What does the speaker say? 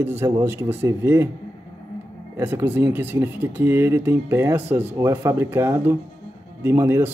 Dos relógios que você vê, essa cruzinha aqui significa que ele tem peças ou é fabricado de maneira